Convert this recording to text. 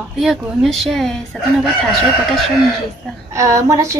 Bây giờ của nhớ xe sao tôi nó có thả xe của các xe mình gì sao? Mua đã.